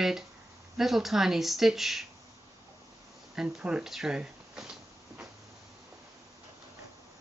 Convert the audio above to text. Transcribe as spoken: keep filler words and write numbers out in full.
Little tiny stitch and pull it through.